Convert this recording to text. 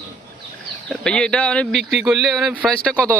ভাই এটা মানে বিক্রি করলে মানে প্রাইসটা কত?